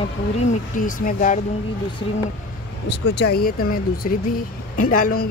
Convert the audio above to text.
पूरी मिट्टी इसमें गाड़ दूंगी, दूसरी में उसको चाहिए तो मैं दूसरी भी डालूंगी।